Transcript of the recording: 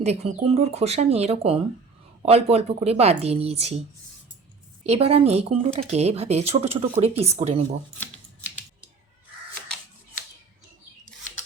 দেখুন, কুমড়োর খোসা আমি এরকম অল্প অল্প করে বাদ দিয়ে নিয়েছি। এবার আমি এই কুমড়োটাকে এভাবে ছোট ছোট করে পিস করে নেব।